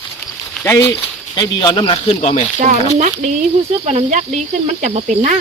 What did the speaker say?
ใจดีเอาน้ำหนักขึ้นก่อนไหม จ้าน้ำหนักดีรู้สึกว่าน้ำยักดีขึ้นมันจะมาเป็นหน้า